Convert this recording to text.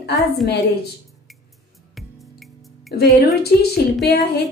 आज मॅरेज. वेरूळची शिल्पे आहेत.